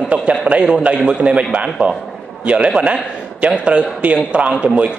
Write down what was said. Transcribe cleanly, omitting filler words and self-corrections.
ទុកចិត្តប្តីរស់នៅជាមួយគ្នាមិនបានបងយល់ទេបងណាអញ្ចឹងត្រូវទៀងត្រង់ជាមួយ។